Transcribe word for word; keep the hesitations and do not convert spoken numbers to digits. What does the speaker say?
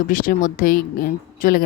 বৃষ্টির মধ্যেই চলে।